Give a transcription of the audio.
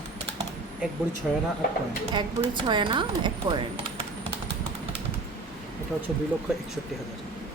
1 ভরি 6 আনা 8 পয়েন্ট। 1 ভরি 6 আনা 1 পয়েন্ট। এটা হচ্ছে 2,61,000।